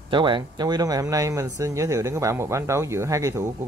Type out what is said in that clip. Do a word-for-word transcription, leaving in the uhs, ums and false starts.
Chào các bạn, trong video ngày hôm nay mình xin giới thiệu đến các bạn một ván đấu giữa hai kỳ thủ của.